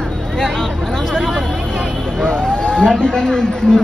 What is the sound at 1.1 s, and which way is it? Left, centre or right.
Speech, left.